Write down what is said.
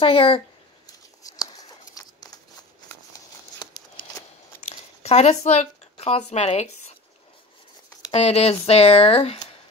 Right here, Kidesilk Cosmetics. And it is their